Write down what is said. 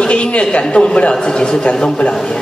一个音乐感动不了自己，是感动不了别人。